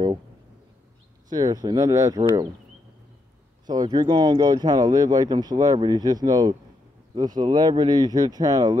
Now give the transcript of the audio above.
Seriously, none of that's real. So if you're going to go trying to live like them celebrities, just know the celebrities you're trying to